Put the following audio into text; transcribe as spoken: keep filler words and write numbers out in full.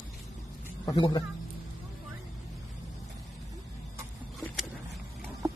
大苹果来。